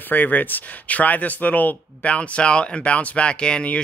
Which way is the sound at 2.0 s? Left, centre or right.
Left.